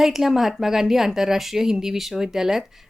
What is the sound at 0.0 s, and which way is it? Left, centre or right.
A woman's voice, centre.